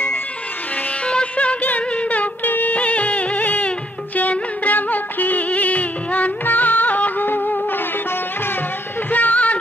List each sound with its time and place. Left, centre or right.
1.0 s music: left
9.1 s music: left